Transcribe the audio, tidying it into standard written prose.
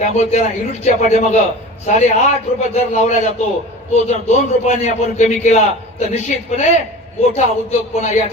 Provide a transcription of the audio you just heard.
त्यामुळे त्यांना युनिटच्या पाठीमागं 8.5 रुपये दर लावला जातो. तो जर 2 रुपयांनी आपण कमी केला तर निश्चितपणे मोठा उद्योग पुन्हा या.